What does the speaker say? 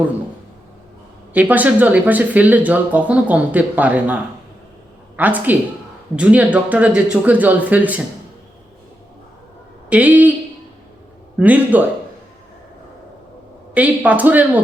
পূর্ণ। এপাশের জল এপাশে ফেললে জল কখনো কমতে পারে না। আজকে জুনিয়র ডক্টররা যে চোখের জল ফেলছেন, এই নির্দয়, এই পাথরের মতো।